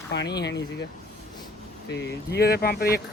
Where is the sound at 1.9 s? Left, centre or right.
Left.